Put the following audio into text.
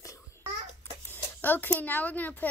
Okay, now we're gonna put